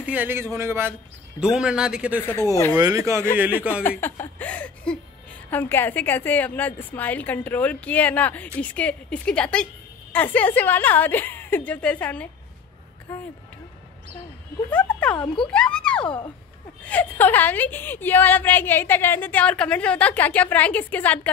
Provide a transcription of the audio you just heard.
थी एली के होने के बाद 2 मिनट ना दिखे तो इसका तो वो एली कहाँ गई, एली कहाँ गई। हम कैसे कैसे अपना स्माइल कंट्रोल किए है ना, इसके इसके जाते ही ऐसे ऐसे वाला, और जब तेरे सामने कहाँ है बेटा, हमको क्या पता, हमको क्या पता। तो फैमिली ये वाला प्रैंक यहीं तक रहने देते हैं, और कमेंट में बताओ क्या क्या प्रैंक इसके साथ।